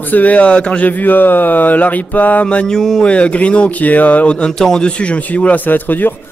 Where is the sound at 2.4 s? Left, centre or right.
Left.